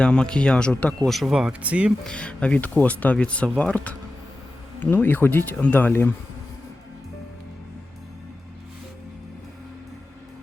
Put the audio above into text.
Макіяжу також в акції від Коста, від Саварт. Ну і ходіть далі.